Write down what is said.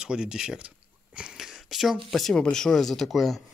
Происходит дефект. Все, спасибо большое за такое.